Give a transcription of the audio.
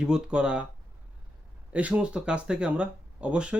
গীবত করা, এই সমস্ত কাজ থেকে আমরা অবশ্যই।